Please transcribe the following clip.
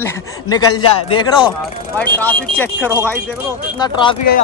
निकल जाए। देख रहे हो भाई ट्रैफिक चेक करो भाई, देख रहे हो कितना ट्रैफिक है।